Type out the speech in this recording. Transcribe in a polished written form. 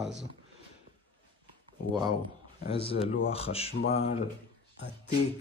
הזו. וואו, איזה לוח חשמל עתיק.